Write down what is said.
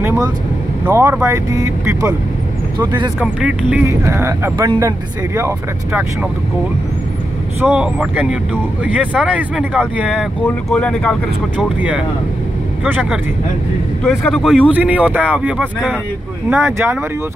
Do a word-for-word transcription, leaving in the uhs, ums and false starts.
Animals nor by the people. So this is completely uh, abandoned, this area of extraction of the coal. So what can you do? ये सारा इसमें निकाल दिया है, कोल कोयला निकाल कर इसको छोड़ दिया है। हाँ। क्यों शंकर जी? हाँ जी। तो इसका तो कोई यूज ही नहीं होता है अब ये बस नहीं, नहीं, कोई- ना जानवर यूज।